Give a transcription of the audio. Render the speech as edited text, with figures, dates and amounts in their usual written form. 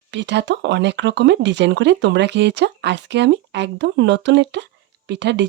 পিঠা তো অনেক রকমের ডিজাইন করে তোমরা খেয়েছো, আজকে আমি একদম নতুন একটা পিঠা।